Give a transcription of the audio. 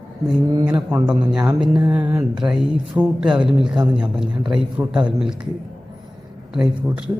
ഇതിങ്ങനെ കൊണ്ടുവന്നു. ഞാൻ പിന്നെ ഡ്രൈ ഫ്രൂട്ട് അവൽ മിൽക്കാന്ന് ഞാൻ പറഞ്ഞു. ഡ്രൈ ഫ്രൂട്ട് അവൽ milk, dry fruit.